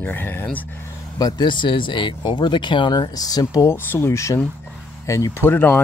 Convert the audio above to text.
Your hands. But this is a over-the-counter simple solution, and you put it on.